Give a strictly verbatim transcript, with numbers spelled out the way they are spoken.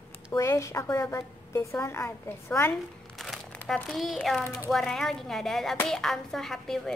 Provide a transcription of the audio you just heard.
Wish aku dapat this one or this one. Tapi um, warnanya lagi nggak ada. Tapi I'm so happy with.